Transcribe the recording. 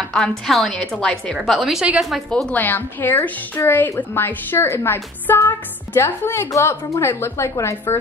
I'm telling you, it's a lifesaver. But let me show you guys my full glam. Hair straight with my shirt and my socks. Definitely a glow up from what I looked like when I first